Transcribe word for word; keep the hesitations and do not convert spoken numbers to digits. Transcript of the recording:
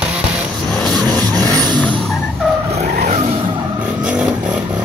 (no speech)